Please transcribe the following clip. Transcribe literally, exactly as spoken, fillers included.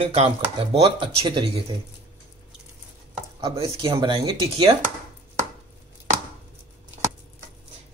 काम करता है बहुत अच्छे तरीके से। अब इसकी हम बनाएंगे टिकिया।